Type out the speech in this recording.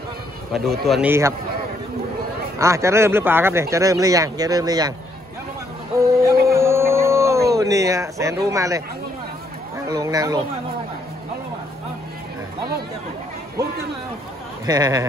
มาดูตัวนี้ครับ จะเริ่มหรือเปล่าครับเนี่ยจะเริ่มหรือยังจะเริ่มหรือยัง โอ้นี่ฮะแสนรู้มาเลย นั่งลงนั่งลง